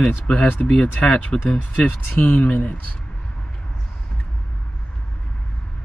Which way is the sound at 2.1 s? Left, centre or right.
Left.